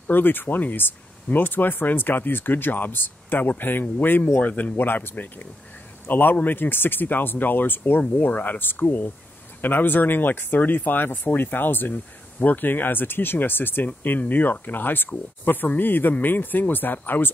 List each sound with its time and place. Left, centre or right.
0.1 s speech: left